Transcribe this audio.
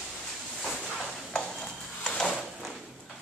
(no speech)